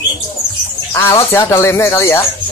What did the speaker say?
Alot ya, ada lemnya kali ya.